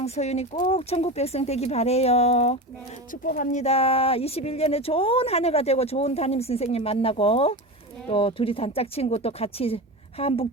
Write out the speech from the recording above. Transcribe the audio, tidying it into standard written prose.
서윤이 꼭 천국 백성 되기 바래요. 네. 축복합니다. 21년에 좋은 한 해가 되고 좋은 담임 선생님 만나고 또 둘이 단짝 친구 또 같이 한복.